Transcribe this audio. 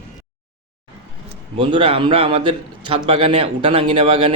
বন্ধুরা, আমরা আমাদের ছাদ বাগানে, উঠান আঙ্গিনা বাগানে।